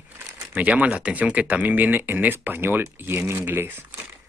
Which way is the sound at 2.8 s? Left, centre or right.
Right.